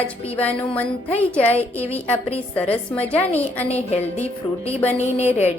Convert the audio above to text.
જ પીવાનું મન થઈ જાય એવી આપણી સરસ મજાની અને હેલ્ધી ફ્રૂટી બનીને રેડી.